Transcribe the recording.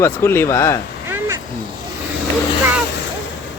School லீவா? ஆமா.